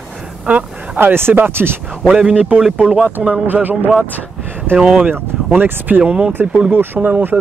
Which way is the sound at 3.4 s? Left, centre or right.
Right.